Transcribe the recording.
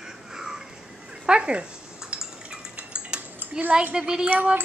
Parker, you like the video of